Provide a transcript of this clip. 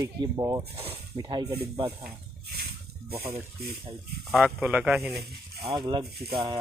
देखिए बहुत मिठाई का डिब्बा था, बहुत अच्छी मिठाई। आग तो लगा ही नहीं। आग लग चुका है।